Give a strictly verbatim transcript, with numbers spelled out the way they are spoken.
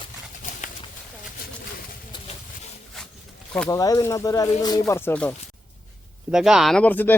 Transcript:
കൊക്കോക്കായ തിന്നാത്തവരാരെങ്കിലും ഉണ്ടെങ്കിൽ പറിച്ചോ കേട്ടോ. ഇതൊക്കെ ആന പറിച്ചിട്ടേ.